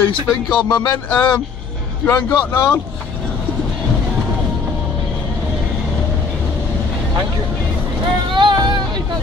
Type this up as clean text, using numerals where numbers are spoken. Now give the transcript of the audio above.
Think on momentum. You ain't got none. Thank you.